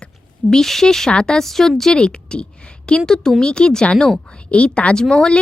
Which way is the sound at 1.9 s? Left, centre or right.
Centre.